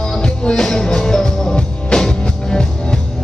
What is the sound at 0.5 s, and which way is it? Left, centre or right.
Music, centre.